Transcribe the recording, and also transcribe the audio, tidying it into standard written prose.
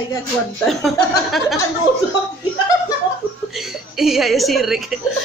Agwanta. Ang usok. Iya, ya sirik.